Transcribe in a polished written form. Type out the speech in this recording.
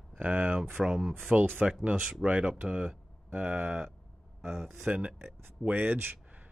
From full thickness right up to a thin wedge.